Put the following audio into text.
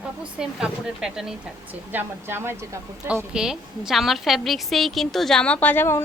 আপু সেম কাপড়ের প্যাটার্নই থাকছে, জামার যে কাপড়টা। ওকে, জামার ফ্যাব্রিক্সেই কিন্তু জামা পাজামা।